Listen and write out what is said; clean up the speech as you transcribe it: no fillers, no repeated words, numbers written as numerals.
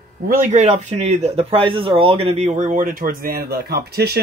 Really great opportunity. The prizes are all going to be rewarded towards the end of the competition.